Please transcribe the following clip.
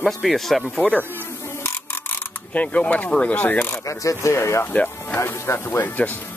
Must be a 7-footer. You can't go much further, so you're gonna have to. That's it there, yeah. Yeah. Now you just have to wait. Just.